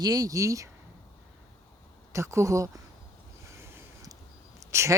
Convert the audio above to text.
Їй такого.